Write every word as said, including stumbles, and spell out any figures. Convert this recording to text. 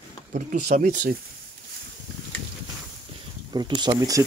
Pro tu samici. Pro tu samici.